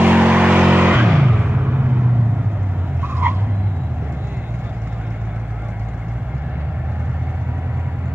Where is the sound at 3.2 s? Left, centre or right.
Right.